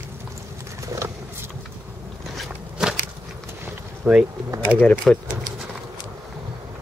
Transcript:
Wait, I gotta put.